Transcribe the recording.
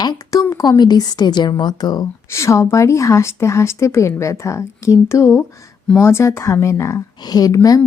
একদম কমেডি স্টেজের মতো। সবারই হাসতে হাসতে পেট ব্যথা, কিন্তু মজা থামে না। হেডম্যাম।